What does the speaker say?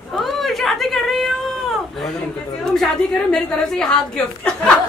ओ शादी कर रही हो तुम, शादी कर रहे हो, मेरी तरफ से ये हाथ गिफ्ट।